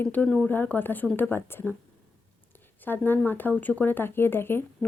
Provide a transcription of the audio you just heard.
কিন্তু নূর আর কথা শুনতে পাচ্ছে না। সাদনান মাথা উঁচু করে তাকিয়ে দেখে।